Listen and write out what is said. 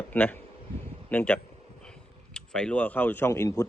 นะ เนื่องจาก ไฟรั่วเข้าช่อง Input.